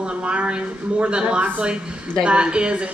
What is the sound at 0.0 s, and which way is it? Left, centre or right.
Speech, right.